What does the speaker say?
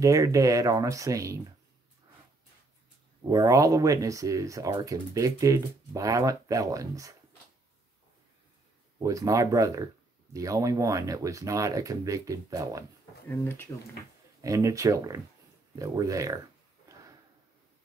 There dead on a scene where all the witnesses are convicted violent felons, was my brother the only one that was not a convicted felon. And the children. And the children that were there.